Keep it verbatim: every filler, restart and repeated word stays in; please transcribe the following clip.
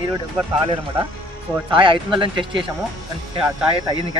నీళ్ళు కూడా ఎవ్వరు తాగలేరు అనమాట. సో చాయ్ అవుతుందో లేదని టెస్ట్ చేసాము, కానీ చాయ్ అయితే అయ్యింది.